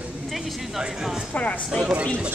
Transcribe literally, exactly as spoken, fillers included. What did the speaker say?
Take your shoes off, you're fine. Put our steak feet.